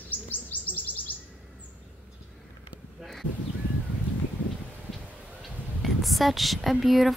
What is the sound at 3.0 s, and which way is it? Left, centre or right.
Speech, centre.